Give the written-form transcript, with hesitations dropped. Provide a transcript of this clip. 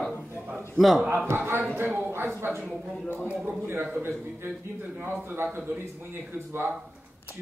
Na. Hai să facem o propunere, dacă vreți. Dintre dumneavoastră, dacă doriți mâine câțiva și